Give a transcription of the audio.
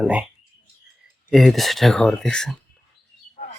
নেই। এই হইতেছে একটা ঘর, দেখছেন?